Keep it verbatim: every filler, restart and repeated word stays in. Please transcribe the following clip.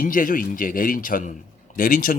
인제죠, 인제. 내린천은. 내린천.